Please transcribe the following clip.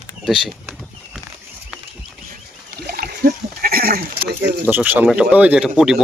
দেশি। দর্শক, সামনে একটা ওই যে একটা পুঁটি।